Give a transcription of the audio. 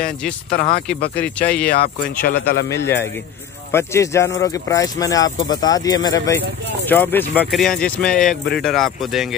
जिस तरह की बकरी चाहिए आपको इंशाअल्लाह ताला मिल जाएगी। 25 जानवरों की प्राइस मैंने आपको बता दी है मेरे भाई। 24 बकरियां जिसमें एक ब्रीडर आपको देंगे।